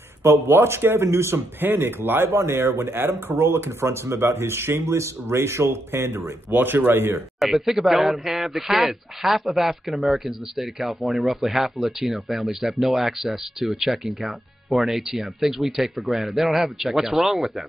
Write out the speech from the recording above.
But watch Gavin Newsom panic live on air when Adam Carolla confronts him about his shameless racial pandering. Watch it right here. But think about Adam. Don't have the kids. Half of African Americans in the state of California, roughly half of Latino families have no access to a checking account or an ATM. Things we take for granted. They don't have a check. What's wrong with them?